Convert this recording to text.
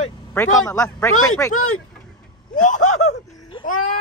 Brake on the left. Brake, brake, brake. Brake.